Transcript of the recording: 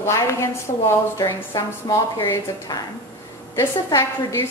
Collide against the walls during some small periods of time. This effect reduces